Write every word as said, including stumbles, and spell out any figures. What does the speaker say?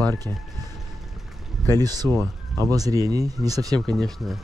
Парке колесо обозрений. Не совсем, конечно,